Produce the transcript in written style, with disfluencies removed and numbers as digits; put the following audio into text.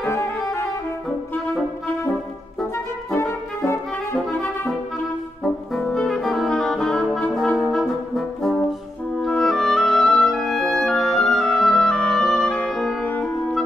(no speech)